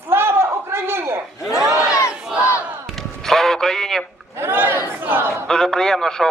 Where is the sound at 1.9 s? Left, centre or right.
Left.